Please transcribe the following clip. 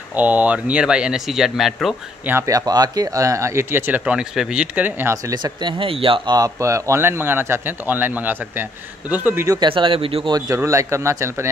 और near by NSEZ metro, यहाँ पे आप आके ATH electronics पे विजिट करें, यहाँ से ले सकते हैं, या आप ऑनलाइन मंगाना चाहते हैं तो ऑनलाइन मंगा सकते हैं। तो दोस्तों वीडियो कैसा लगा, वीडियो को ज़रूर लाइक करना, चैनल पर।